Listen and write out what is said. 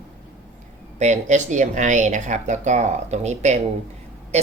เป็น HDMI นะครับ แล้วก็ตรงนี้เป็น